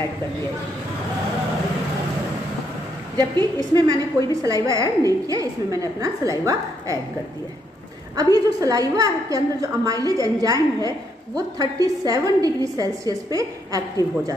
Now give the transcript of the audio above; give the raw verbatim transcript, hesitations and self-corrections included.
Add कर दिया है, जबकि इसमें मैंने कोई भी सलाइवा ऐड नहीं किया, इसमें मैंने अपना सलाइवा ऐड कर दिया है। अब ये जो सलाइवा के अंदर जो अमाइलेज एंजाइम है वो सैंतीस डिग्री सेल्सियस पे एक्टिव हो जाता है।